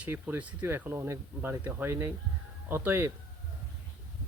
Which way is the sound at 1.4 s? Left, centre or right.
Right.